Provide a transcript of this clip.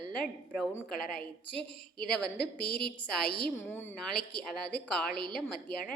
நல்லா brown colour ஆயிடுச்சு. இதை வந்து பீரியட்ஸ் ஆகி 3 நாளைக்கு, அதாவது காலையில், மத்தியானம்,